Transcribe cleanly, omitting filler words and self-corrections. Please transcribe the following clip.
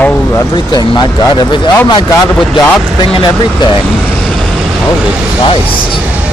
Everything, my God, everything. Oh my God, with dog thing and everything. Holy Christ.